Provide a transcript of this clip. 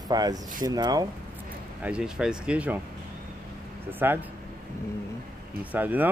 Fase final, a gente faz o que, João? Você sabe? Não sabe não?